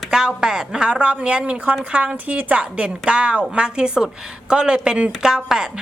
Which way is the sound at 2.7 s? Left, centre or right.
Right.